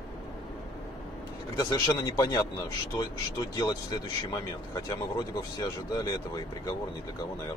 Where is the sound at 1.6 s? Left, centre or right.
Centre.